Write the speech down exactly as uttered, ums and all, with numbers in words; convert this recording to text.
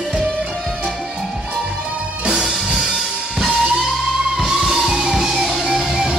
(no speech)